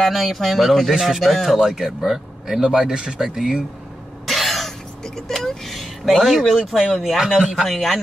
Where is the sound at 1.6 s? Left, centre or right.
Centre.